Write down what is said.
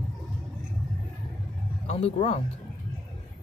Underground.